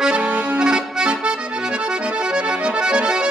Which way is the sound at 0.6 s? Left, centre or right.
Centre.